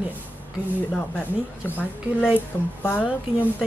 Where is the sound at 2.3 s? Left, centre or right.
Left.